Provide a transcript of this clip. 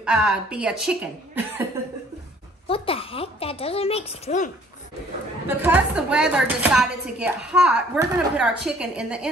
be a chicken. What the heck? That doesn't make sense. Because the weather decided to get hot, we're going to put our chicken in the